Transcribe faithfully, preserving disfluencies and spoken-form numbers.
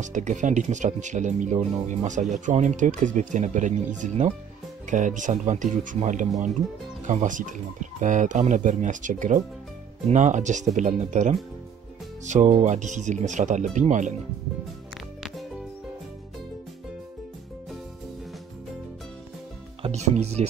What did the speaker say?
ማስደገፊያ እንዴት መስራት እንችላለን የሚለውን ነው የማሳያችሁ። አሁን የምታዩት ከዚህ በፊት የነበረኝን easel ነው። ከ disadvantage ኦቹ መሀል ደግሞ አንዱ canvas ይጥል ነበር፣ በጣም ነበር የሚያስቸግረው እና adjustable አልነበረም። So አዲስ easel መስራት አለብኝ ማለት ነው። አዲሱን easel።